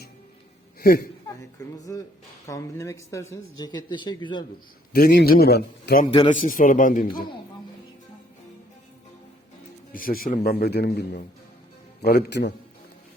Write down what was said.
Yani kırmızı kombinlemek isterseniz ceketle şey güzel durur. Deneyeyim değil mi ben? Tam denesin sonra ben deneyeceğim. Tam oldu ama. Bir şaşırım, ben bedenimi bilmiyorum. Garip değil mi?